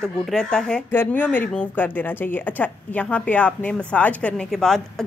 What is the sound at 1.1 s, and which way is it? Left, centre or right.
A woman's voice, left.